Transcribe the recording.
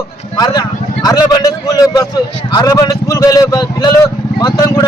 అర్లబండి school bus, అర్లబండి స్కూల్కి వెళ్ళే పిల్లలు మొత్తం కూడా.